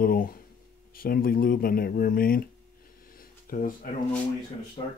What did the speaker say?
Little assembly lube on that rear main, because I don't know when he's going to start.